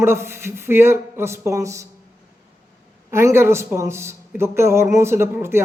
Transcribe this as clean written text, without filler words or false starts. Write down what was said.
നമ്മുടെ fear response, anger response, ഇതൊക്കെ ഹോർമോൺസിൻ്റെ പ്രവൃത്തിയാണ്.